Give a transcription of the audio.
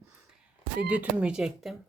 Götürmeyecektim.